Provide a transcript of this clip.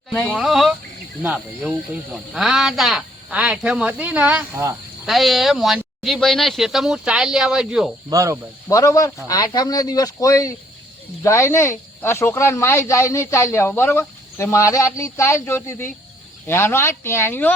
નહીં. જાણો હો? ના ભાઈ, એવું કઈ જાણો. હા, તા આ આઠમ હતી ને, તા એ મોનજીભાઈ ના ખેતરમાં હું ચાલ લેવા ગયો. બરોબર. બરોબર. આઠમ ને દિવસ કોઈ જાય નહીં, આ છોકરાને માય જાય નહીં ચાલ લેવા, બરોબર? તે મારે આટલી ચાલ જોતી હતી, એનો આ ટેણીયો.